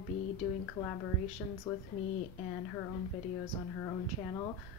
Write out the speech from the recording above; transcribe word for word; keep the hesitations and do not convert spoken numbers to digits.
Be doing collaborations with me and her own videos on her own channel.